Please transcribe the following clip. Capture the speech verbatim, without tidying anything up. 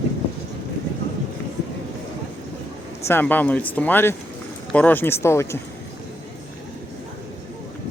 Це, певно, від Стумарі. Порожні столики.